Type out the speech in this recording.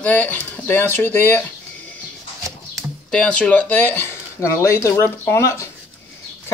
That, down through there, down through like that. I'm going to leave the rib on it.